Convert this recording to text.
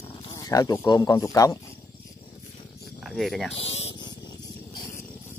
6 chuột cơm con chuột cống. Ghê cả nhà.